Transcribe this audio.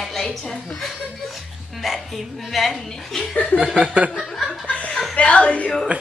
Later. Many, many. Value.